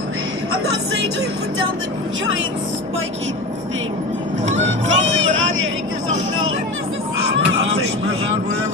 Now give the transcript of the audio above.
I'm not saying till you put down the giant spiky thing. Clumsy, but out of here. It gives us no. Smurf out, smurf out wherever.